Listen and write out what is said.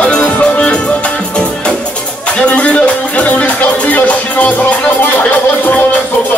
قالوا لي quartier الشينوا ضربناه ويحيى.